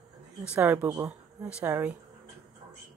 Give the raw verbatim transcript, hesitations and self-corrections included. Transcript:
I'm sorry, boo-boo. I'm sorry.